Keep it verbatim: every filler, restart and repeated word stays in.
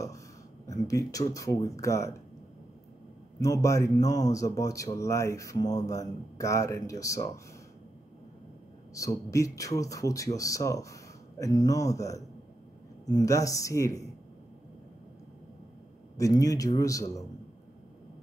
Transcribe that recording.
And be truthful with God. Nobody knows about your life more than God and yourself. So be truthful to yourself and know that in that city, the New Jerusalem,